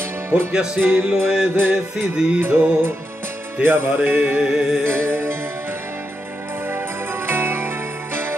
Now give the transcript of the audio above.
Porque así lo he decidido, te amaré.